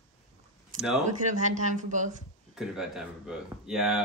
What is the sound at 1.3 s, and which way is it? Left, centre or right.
Speech, right.